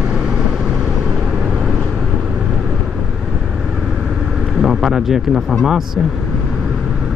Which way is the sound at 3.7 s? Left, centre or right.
Centre.